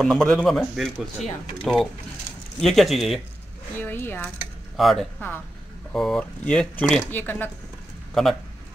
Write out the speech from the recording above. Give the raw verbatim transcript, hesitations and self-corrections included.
Number दे दूंगा मैं। बिल्कुल सर। जी हाँ। तो ये क्या चीज़ है ये? ये वही है आठ। आठ है। हाँ। और ये चूड़ी है? ये कनक। कनक।